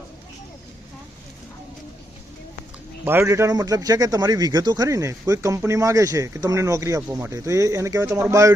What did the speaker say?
બાયોડેટાનો મતલબ છે કે તમારી વિગતો ખરી ને, કોઈ કંપની માગે છે કે તમને નોકરી આપવા માટે, તો એને કહેવાય તમારો.